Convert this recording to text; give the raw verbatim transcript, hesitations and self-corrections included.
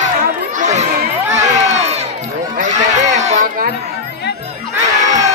อาวุธมวย ใครจะแน่กว่ากัน